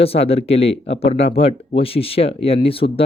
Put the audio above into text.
सादर केले. अपर्णा भट व शिष्य यांनी सुद्धा.